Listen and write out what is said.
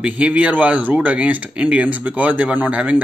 Behavior was rude against Indians because they were not having.